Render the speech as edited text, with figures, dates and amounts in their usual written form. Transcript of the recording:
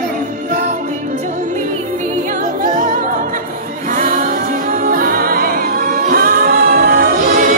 Going to leave me alone? How do I?